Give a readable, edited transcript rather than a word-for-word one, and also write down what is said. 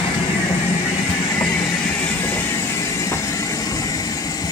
(no speech)